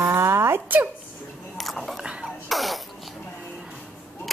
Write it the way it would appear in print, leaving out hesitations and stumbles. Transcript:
Achoo.